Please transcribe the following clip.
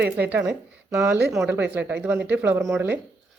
Bracelet ആണ്. 4 model ബ്രേസ്ലെറ്റാണ്. ഇത് വന്നിട്ട് ഫ്ലവർ മോഡൽ.